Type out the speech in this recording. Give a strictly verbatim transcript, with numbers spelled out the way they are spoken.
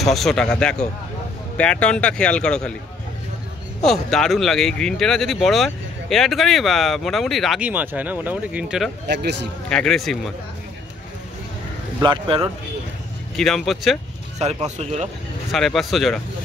ছশো টাকা। দেখো প্যাটার্নটা খেয়াল করো খালি, ও দারুণ লাগে। এই গ্রিন টেরা যদি বড় হয়, এরা একটুখানি মোটামুটি রাগী মাছ হয় না? মোটামুটি গ্রিন টেরা অ্যাগ্রেসিভ অ্যাগ্রেসিভ মাছ। Blood parrot. কী দাম পড়ছে? সাড়ে পাঁচশো জোড়া। সাড়ে পাঁচশো জোড়া।